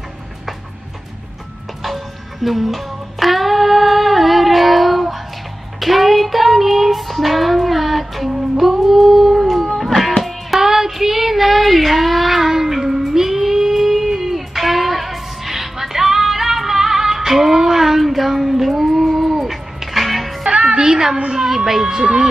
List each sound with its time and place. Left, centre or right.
2.4 s music: centre
5.8 s child singing: centre
8.5 s music: centre
10.6 s child singing: centre
21.3 s a sound: centre